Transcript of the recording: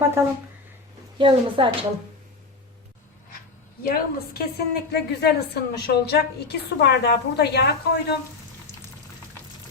Kapatalım. Yağımızı açalım. Yağımız kesinlikle güzel ısınmış olacak. 2 su bardağı burada yağ koydum.